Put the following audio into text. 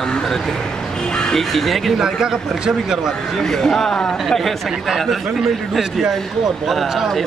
हम रहते हैं। यही चीज़ें हैं कि नायिका का परिचय भी करवा दीजिए। हाँ, संगीता यादव फिल्म में इंट्रोड्यूस किया इनको और बहुत अच्छा।